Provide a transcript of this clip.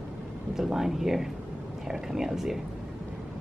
With a line here, hair coming out of his ear.